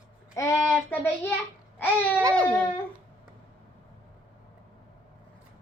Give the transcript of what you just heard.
В тебе є.